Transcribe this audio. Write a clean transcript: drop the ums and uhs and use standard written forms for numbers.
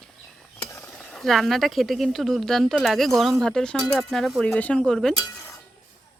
রান্নাটা খেতে কিন্তু দুর্দান্ত লাগে, গরম ভাতের সঙ্গে আপনারা পরিবেশন করবেন।